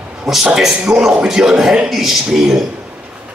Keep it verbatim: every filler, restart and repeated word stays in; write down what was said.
Und stattdessen nur noch mit ihren Handys spielen.